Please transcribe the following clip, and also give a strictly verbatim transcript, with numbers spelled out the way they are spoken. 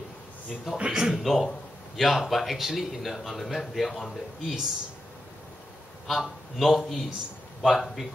You thought it's the north. Yeah, but actually in the on the map they are on the east, up northeast. But because